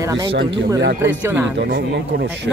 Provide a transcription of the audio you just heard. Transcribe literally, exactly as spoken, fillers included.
Veramente un numero mi ha colpito, non, non conoscevo.